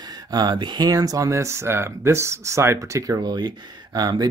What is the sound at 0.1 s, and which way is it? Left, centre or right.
Speech, right.